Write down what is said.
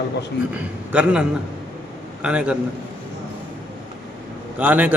पासून? करणार ना, का नाही करणार? का नाही?